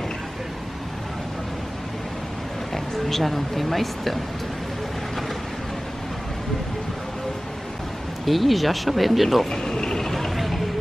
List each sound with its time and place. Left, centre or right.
2.7 s speech: centre
8.3 s speech: centre
9.5 s vehicle: left
10.3 s vehicle: centre